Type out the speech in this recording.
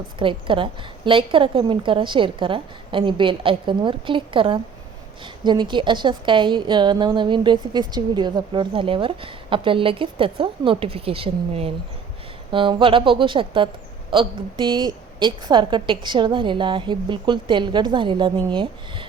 Subscribe करा, like करा, comment करा, शेअर करा आणि बेल आयकनवर क्लिक करा, ज्याने की अशाच काही नवनवीन रेसिपीजचे व्हिडिओज अपलोड झाल्यावर आपल्याला लगेच त्याचं नोटिफिकेशन मिळेल. वडा बघू शकतात, अगदी एकसारखं टेक्स्चर झालेलं आहे, बिलकुल तेलकट झालेला नाही आहे.